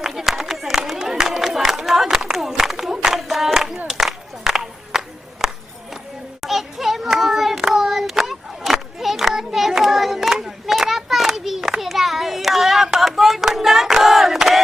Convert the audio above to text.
ایتھے مور بولدے، ایتھے طوطے بولدے، میرا بھائی وی شرارتی۔ آیا بابو کنڈا کھول دے۔